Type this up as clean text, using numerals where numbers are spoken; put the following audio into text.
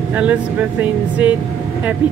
Elizabeth NZ, happy.